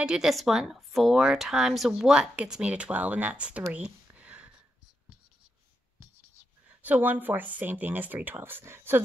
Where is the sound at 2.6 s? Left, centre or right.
Right.